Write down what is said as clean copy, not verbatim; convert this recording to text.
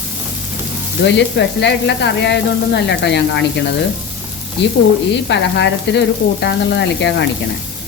ഇത് വലിയ സ്പെഷ്യലായിട്ടുള്ള കറി ആയതുകൊണ്ടൊന്നും അല്ല കേട്ടോ ഞാൻ കാണിക്കണത്. ഈ പലഹാരത്തിൽ ഒരു കൂട്ടാന്നുള്ള നിലയ്ക്കാണ് കാണിക്കണേ.